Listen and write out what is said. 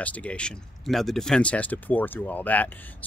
Investigation. Now, the defense has to pour through all that.